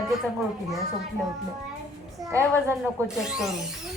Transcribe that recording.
लगेच आंघोळ केली असं उठल्या उठल्या. काय वजन नको चेक करू.